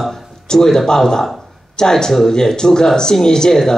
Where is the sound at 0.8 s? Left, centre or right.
Centre.